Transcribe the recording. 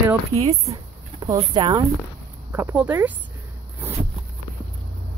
Middle piece pulls down, cup holders.